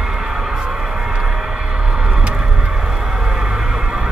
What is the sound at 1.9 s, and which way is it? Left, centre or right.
Vehicle, centre.